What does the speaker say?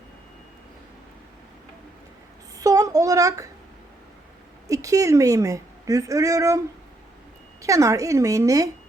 Son olarak 2 ilmeğimi düz örüyorum. Kenar ilmeğini